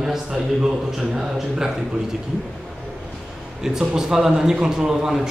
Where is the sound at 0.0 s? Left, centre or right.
Centre.